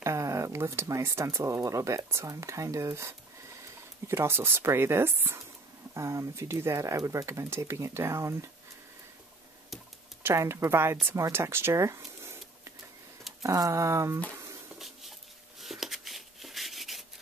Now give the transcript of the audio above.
lift my stencil a little bit. So I'm kind of, you could also spray this. If you do that, I would recommend taping it down, trying to provide some more texture.